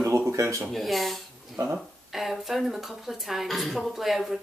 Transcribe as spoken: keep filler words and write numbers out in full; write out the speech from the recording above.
The local council? Yes. Yeah. Uh-huh. Uh, we phoned them a couple of times, probably over a